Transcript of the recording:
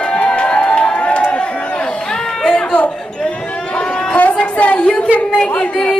川崎さん、You can make it.